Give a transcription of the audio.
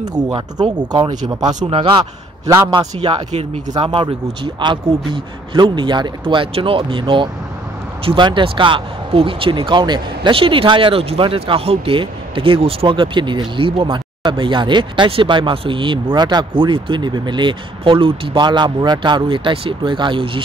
ကိုကတော်တော်ကိုကောင်းနေချိန်မှာ ဘာစီလိုနာကလာမာစီယာအကယ်ဒမီကစားသမားတွေကိုကြီးအားကိုးပြီးလုပ်နေရတဲ့အတွက် ကျွန်တော်အမြင်တော့ Juventus ကပိုပြီးအခြေအနေကောင်းတယ်။လက်ရှိနေထားရတော့ Juventus ကဟုတ်တယ်တကယ်ကို struggle ဖြစ်နေတဲ့လေးပွဲမှာပဲရတယ်။တိုက်စစ်ပိုင်းမှာဆိုရင် Morata ဂိုးတွေသွင်းနေပေမဲ့လေ Paulo Dybala Morata တို့ရဲ့တိုက်စစ်အတွဲကရောရေ